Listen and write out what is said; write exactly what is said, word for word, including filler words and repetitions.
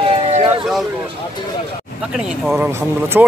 और अल्हम्दुलिल्लाह।